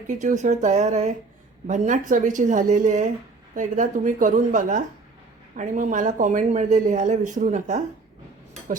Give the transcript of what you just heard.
मटकीची उसळ तयार आहे, भन्नाट चवीची झालेली आहे. तर एकदा तुम्ही करून बघा आणि मग मला कॉमेंटमध्ये लिहायला विसरू नका.